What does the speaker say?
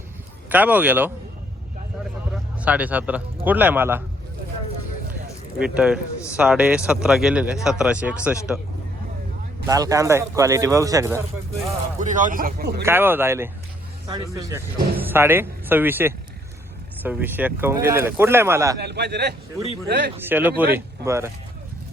काय भाव गेलो? 17.5. कुठला आहे मला? विटळ. 17.5 गेलेले, 1761. लाल कांदा आहे, क्वालिटी बघू शकता. काय भाव जायले? 2650. 2651 गेलेले. कुठला आहे मला? शेलूपुरी. बरं.